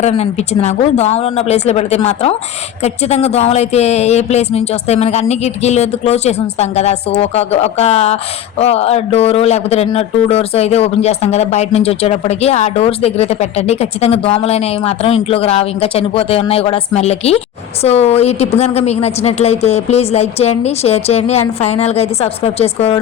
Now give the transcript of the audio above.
అని అనిపించింది నాకు. దోమలు ఉన్న ప్లేస్లో పెడితే మాత్రం ఖచ్చితంగా దోమలు అయితే ఏ ప్లేస్ నుంచి వస్తాయి? మనకి అన్ని కిటికీలు అయితే క్లోజ్ చేసి ఉంచుతాం కదా. సో ఒక ఒక డోరు లేకపోతే 2 డోర్స్ అయితే ఓపెన్ చేస్తాం కదా బయట నుంచి వచ్చేటప్పటికి, ఆ డోర్స్ దగ్గర అయితే పెట్టండి. ఖచ్చితంగా దోమలు అనేవి మాత్రం ఇంట్లోకి రావు, ఇంకా చనిపోతాయి ఉన్నాయి కూడా స్మెల్కి. సో ఈ టిప్ కనుక మీకు నచ్చినట్లయితే ప్లీజ్ లైక్ చేయండి, షేర్ చేయండి అండ్ ఫైనల్గా అయితే సబ్స్క్రైబ్ చేసుకోవడం.